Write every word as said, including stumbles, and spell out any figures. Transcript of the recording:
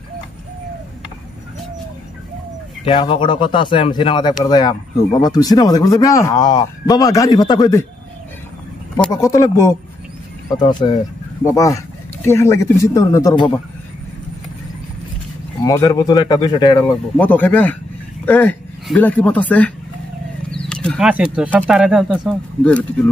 টিয়া পকেটে কত আছে? আমি সিনেমা দেখবার যাই। ও বাবা, তুই সিনেমা দেখবার যাবি? বাবা গাড়ি ভাতা কই দে। বাবা কত লাগবো? কত আছে? বাবা টিহার লাগে তুমি চিন্তা করো না, ধরো বাবা। মদের বোতল একটা দুইশো টাকা লাগবো। মদ খাইবে? এ বিলাতি মত আছে? আছে তো সব তারা দেলতেছ। দুই হাজার টাকা।